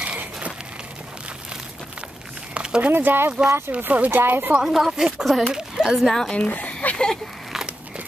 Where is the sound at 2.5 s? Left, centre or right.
Centre.